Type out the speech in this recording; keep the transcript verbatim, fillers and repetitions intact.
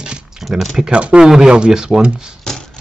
I'm going to pick out all the obvious ones.